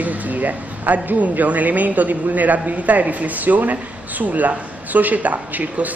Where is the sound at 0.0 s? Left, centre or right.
Right.